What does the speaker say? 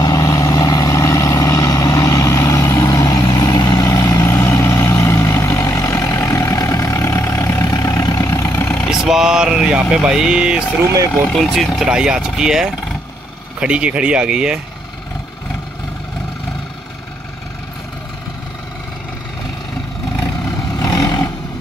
इस बार यहाँ पे भाई शुरू में बहुत ऊंची चढ़ाई आ चुकी है, खड़ी की खड़ी आ गई है।